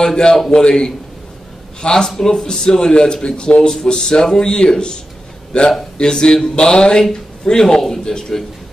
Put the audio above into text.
Find out what a hospital facility that's been closed for several years that is in my freeholder district.